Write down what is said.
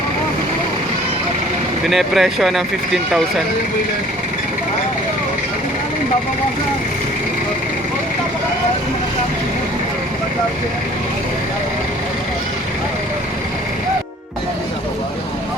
Pinepresyo ng 15,000.